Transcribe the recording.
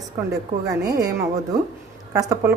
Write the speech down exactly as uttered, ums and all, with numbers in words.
వేసుకోండి ఎక్కువగానే, ఏమవ్వదు. కాస్త పుల్ల.